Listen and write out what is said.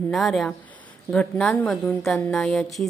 घडणाऱ्या घटनांमधून त्यांना याची.